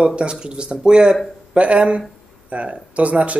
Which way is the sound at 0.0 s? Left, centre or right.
Right.